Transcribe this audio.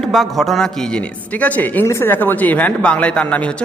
বা ঘটনা কী জিনিস, ঠিক আছে? ইংলিশে যাকে বলছে ইভেন্ট, বাংলায় তার নামই হচ্ছে।